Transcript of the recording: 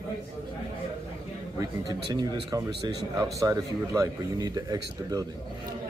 We can continue this conversation outside if you would like, but you need to exit the building.